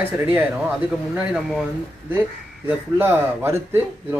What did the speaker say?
பாயசம் ready ஆயிரும். அதுக்கு முன்னாடி நம்ம வந்து இதை ஃபுல்லாக வறுத்து இதில்.